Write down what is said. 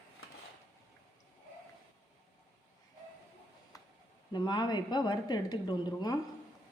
இந்த மாவை இப்போ வறுத்து எடுத்துக்கிட்டு வந்துடுவோம்.